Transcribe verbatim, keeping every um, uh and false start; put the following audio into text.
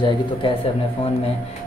जाएगी। तो कैसे अपने फ़ोन में।